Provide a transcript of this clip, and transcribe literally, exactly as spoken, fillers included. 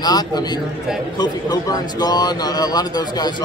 Not. I mean, Kofi Cockburn's gone. A lot of those guys.